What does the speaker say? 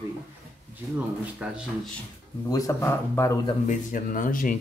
De longe, tá, gente? Não ouça o barulho da mesinha não, gente.